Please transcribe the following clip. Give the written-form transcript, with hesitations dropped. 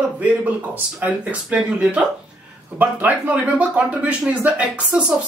Variable cost. I'll explain you later. But right now, remember, contribution is the excess of